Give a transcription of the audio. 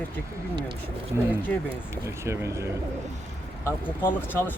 Erkek mi bilmiyorum şimdi. Erkeğe benziyor. Erkeğe benziyor. Evet. Hani kupalık çalış.